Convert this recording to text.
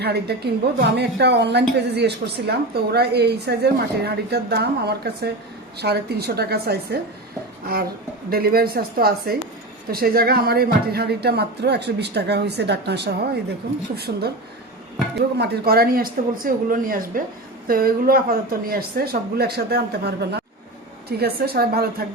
হাঁড়িটা কিনবো। তো আমি একটা অনলাইন পেজে জিজ্ঞেস করছিলাম, তো ওরা এই সাইজের মাটির হাঁড়িটার দাম আমার কাছে 350 টাকা চাইছে, আর ডেলিভারি চার্জ তো আছেই। তো সেই জায়গায় আমার এই মাটির হাঁড়িটা মাত্র 120 টাকা হয়েছে ডাকনা সহ। এই দেখুন খুব সুন্দর। এগুলো মাটির কড়া নিয়ে আসতে বলছে, ওগুলো নিয়ে আসবে। তো এগুলো আপাতত নিয়ে আসছে, সবগুলো একসাথে আনতে পারবে না। ঠিক আছে, সবাই ভালো থাকবে।